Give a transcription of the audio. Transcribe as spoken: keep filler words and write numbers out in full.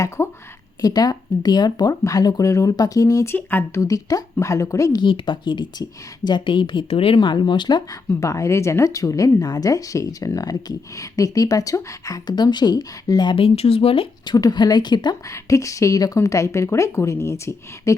দেখো, এটা দেওয়ার পর ভালো করে রোল পাকিয়ে নিয়েছি আর দুদিকটা ভালো করে গিঁট পাকিয়ে দিচ্ছি, যাতে এই ভেতরের মাল মশলা বাইরে যেন চলে না যায়, সেই জন্য আর কি। দেখতেই পাচ্ছ, একদম সেই ল্যাবেন চুজ বলে ছোটোবেলায় খেতাম, ঠিক সেই রকম টাইপের করে করে নিয়েছি।